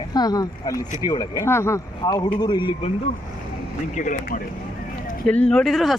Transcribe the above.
ಹಾಂ ಹಾಂ ಅಲ್ಲಿ ಸಿಟಿ ಒಳಗೆ. ಹಾಂ ಹಾಂ ಆ ಹುಡುಗರು ಇಲ್ಲಿ ಬಂದು ಜಿಂಕೆಗಳನ್ನು ಮಾಡಿದ್ರು. ಎಲ್ಲಿ ನೋಡಿದ್ರು.